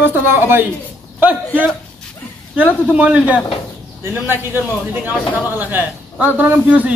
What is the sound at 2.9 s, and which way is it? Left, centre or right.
Speech, centre.